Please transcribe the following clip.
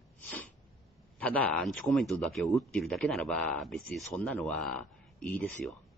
ただアンチコメントだけを打っているだけならば、別にそんなのはいいですよ。